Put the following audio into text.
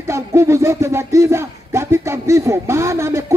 Nguvu zote za giza, katika vifo, maana amekuja.